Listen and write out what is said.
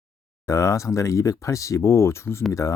상단에 285 중수입니다.